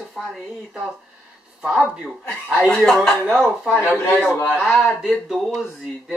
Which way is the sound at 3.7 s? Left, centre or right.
Left.